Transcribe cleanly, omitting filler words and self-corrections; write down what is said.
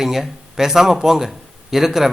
பேசாம போங்க. இருக்கிற.